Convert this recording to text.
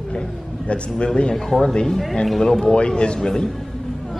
Okay, that's Lily and Coralie, and the little boy is Willie.